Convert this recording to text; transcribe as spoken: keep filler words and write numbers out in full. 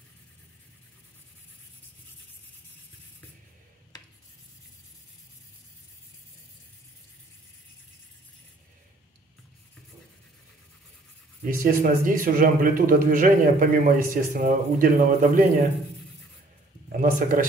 Естественно, здесь уже амплитуда движения, помимо, естественно, удельного давления, она сокращается.